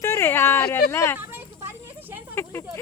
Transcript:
রে আর আল্লাহ।